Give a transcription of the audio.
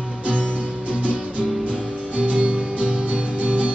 (no speech)